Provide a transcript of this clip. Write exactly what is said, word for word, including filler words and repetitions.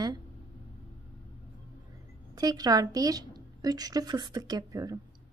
Tekrar bir üçlü fıstık yapıyorum.